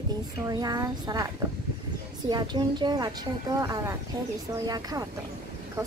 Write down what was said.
Di soia salato. Si aggiunge l'aceto al latte di soia caldo.